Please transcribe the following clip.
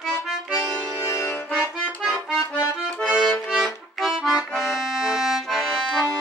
(no speech)